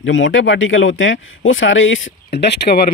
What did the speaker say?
जो मोटे पार्टिकल होते हैं वो सारे इस डस्ट कवर।